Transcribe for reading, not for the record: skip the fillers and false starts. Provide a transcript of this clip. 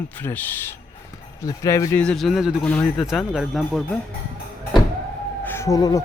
Fresh. যদি private ইউজের জন্য যদি কোনো ভাই নিতে চান, গাড়ির দাম পড়বে 16 লক্ষ।